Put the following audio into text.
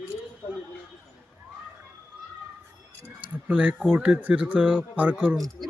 आपल्याला हे कोटी तीर्थ पार करून.